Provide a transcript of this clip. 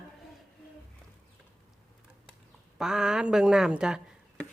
ป๊าด เบิ่งน้ำจ้ะ